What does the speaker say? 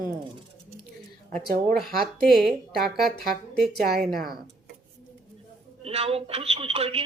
আচ্ছা, ওর হাতে টাকা থাকতে চায় না। না, ও খুচখুচ করে।